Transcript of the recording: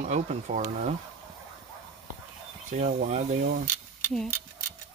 Open far enough. See how wide they are? Yeah.